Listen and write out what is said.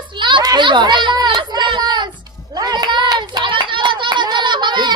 এইবার। চলো চলো চলো চলো, হবে।